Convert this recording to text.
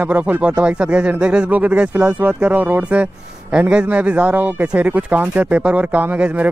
पूरा full power bike के साथ गाइस। एंड देख रहे हैं इस ब्लॉग गाइस, फिलहाल शुरुआत कर रहा हूँ रोड से। एंड गाइस मैं अभी जा रहा हूँ कचहरी, कुछ काम से, पेपर वर्क काम है गाइस मेरे।